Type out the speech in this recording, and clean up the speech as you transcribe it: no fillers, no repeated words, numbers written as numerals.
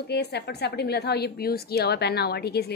के separate separate मिला था और ये यूज़ किया हुआ, पहना हुआ, ठीक है, इसलिए।